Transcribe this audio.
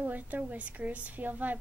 With their whiskers, feel vibrations.